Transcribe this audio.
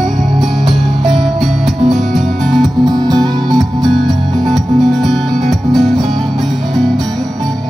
(no speech)